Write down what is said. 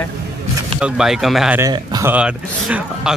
लोग बाइकों में आ रहे हैं और।